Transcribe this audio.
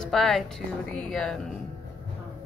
By to the.